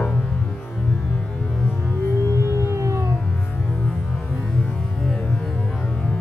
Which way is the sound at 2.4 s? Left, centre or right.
Right.